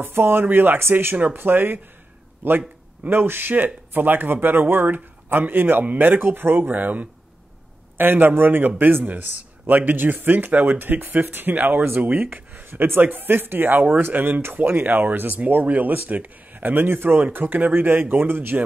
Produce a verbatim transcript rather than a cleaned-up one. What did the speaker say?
Fun, relaxation, or play? Like, no shit, for lack of a better word. I'm in a medical program and I'm running a business. Like, did you think that would take fifteen hours a week? It's like fifty hours and then twenty hours is more realistic. And then you throw in cooking every day, going to the gym.